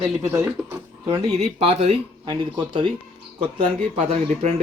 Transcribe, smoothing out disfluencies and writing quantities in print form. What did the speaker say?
వెళ్ళిపోతుంది. చూడండి, ఇది పాతది అండ్ ఇది కొత్తది. కొత్తదానికి పాతదానికి డిఫరెంట్.